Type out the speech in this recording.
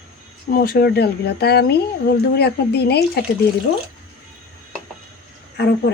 মসুর ডালগুলো। তাই আমি হলুদ গুঁড়ি এখন দিই নেই, চারটে দিয়ে দিব আরও পরে।